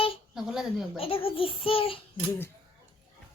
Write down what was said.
না, গলা দিও একবার। এই দেখো দিচ্ছে।